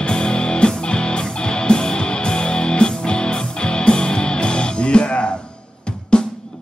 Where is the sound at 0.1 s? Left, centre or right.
Left.